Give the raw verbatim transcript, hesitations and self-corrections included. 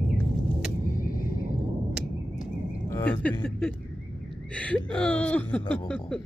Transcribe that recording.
Loves being, he loves being lovable.